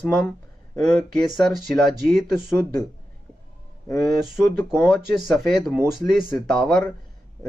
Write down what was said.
केसर, शिलाजीत, शुद्ध कौच, सफ़ेद मूसली, सितावर।